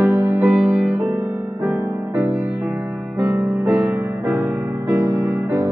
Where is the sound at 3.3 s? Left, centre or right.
Right.